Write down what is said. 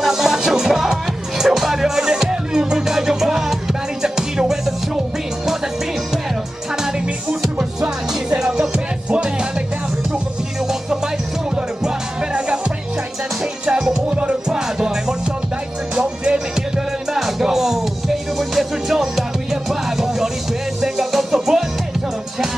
맞춰봐. 화려하게 alley-oop을 갈겨봐. 난 이제 필요했던 준비, 'cause I feel better. 하나님이 웃음을 쏴. He said I'm the best one. 내 삶의 감동은 필요 없어. 마이크 오너를 봐. Man, I got franchise. 난 change하고 오너를 봐도 내 merchandise 경제에 일들을 나고 내 이름은 예술 전담 위에 박어 별이 될 생각 없어 but 해처럼.